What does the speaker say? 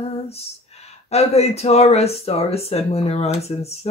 Okay, Taurus, Taurus, Sun, Moon, and Rising.